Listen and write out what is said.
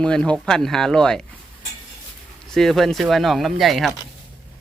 16,500 ซื้อเพิ่นซื้อว่าน้องลำไยครับ